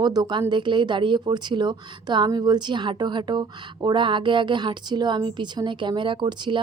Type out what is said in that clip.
ও দোকান দেখলেই দাঁড়িয়ে পড়ছিল। তো আমি বলছি হাঁটো হাঁটো, ওরা আগে আগে হাঁটছিল, আমি পিছনে ক্যামেরা করছিলাম।